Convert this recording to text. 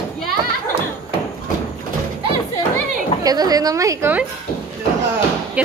Ya. Ese México. ¿Qué está haciendo México, eh? ¿Qué